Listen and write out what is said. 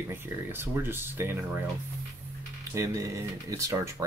Picnic area. So we're just standing around, and then it starts raining.